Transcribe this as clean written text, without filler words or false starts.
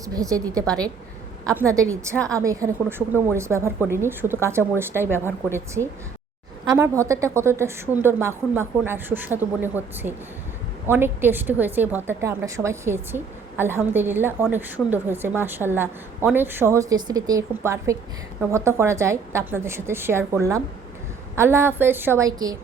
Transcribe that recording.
ভেজে দিতে পারেন, আপনাদের ইচ্ছা। আমি এখানে কোনো শুকনো মরিচ ব্যবহার করিনি, শুধু কাঁচা মরিচটাই ব্যবহার করেছি। আমার ভর্তাটা কতটা সুন্দর মাখন মাখন আর সুস্বাদু মনে হচ্ছে। অনেক টেস্টি হয়েছে এই ভর্তাটা, আমরা সবাই খেয়েছি, আলহামদুলিল্লাহ অনেক সুন্দর হয়েছে মাশাআল্লাহ। অনেক সহজ রেসিপিতে এরকম পারফেক্ট ভর্তা করা যায়, তা আপনাদের সাথে শেয়ার করলাম। আল্লাহ হাফেজ সবাইকে।